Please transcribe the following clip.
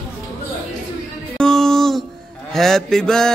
Happy birthday.